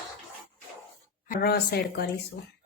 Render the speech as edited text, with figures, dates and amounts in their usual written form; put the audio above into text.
રસ એડ કરીશું.